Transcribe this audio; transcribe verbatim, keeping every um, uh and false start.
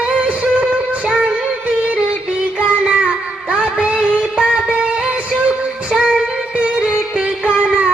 সুখ শান্তির ঠিকানা, তবেই পাবে সুখ শান্তির ঠিকানা।